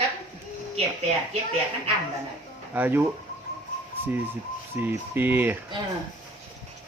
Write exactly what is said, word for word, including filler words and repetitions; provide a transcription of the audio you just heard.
เจ็ดแปดเจ็ดแปดมันอันแล้วน่ะ อายุ สี่สิบสี่ ปี เออ